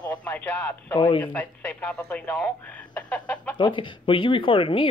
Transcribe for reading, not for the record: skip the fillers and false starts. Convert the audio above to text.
With my job, so I guess I'd say probably no. Okay. Well, you recorded me,